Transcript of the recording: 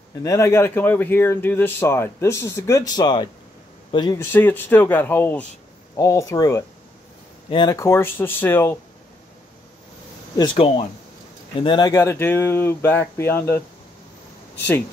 And then I got to come over here and do this side. This is the good side, but you can see it's still got holes all through it. And of course the sill is gone. And then I got to do back beyond the seat.